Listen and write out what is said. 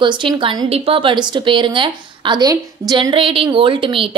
Question கண்டிப்பாக படிச்சுட்டு போயிருங்க. Again generating volt meter.